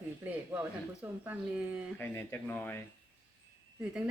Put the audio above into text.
ถือเลขว่าท่านผู้ชมฟังแน่ ให้แหน่จักหน่อย ซื้อจัง